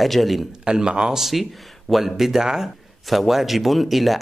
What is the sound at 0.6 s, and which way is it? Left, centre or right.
Speech, centre.